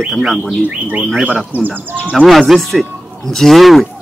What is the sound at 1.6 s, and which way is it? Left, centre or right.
Speech, right.